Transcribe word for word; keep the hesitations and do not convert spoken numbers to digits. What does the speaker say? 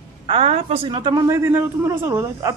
Ah, pues si no te manda el dinero, tú no lo saludas.